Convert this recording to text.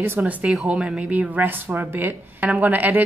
I'm just gonna stay home and maybe rest for a bit. And I'm gonna edit.